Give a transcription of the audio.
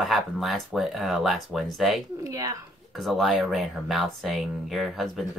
What happened last Wednesday? Yeah. Because Alaiya ran her mouth saying, your husband's